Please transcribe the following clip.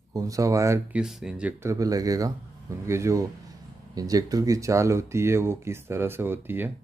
कौन सा वायर किस इंजेक्टर पे लगेगा, उनके जो इंजेक्टर की चाल होती है वो किस तरह से होती है।